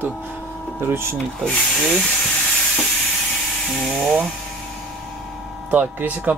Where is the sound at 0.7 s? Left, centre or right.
Right.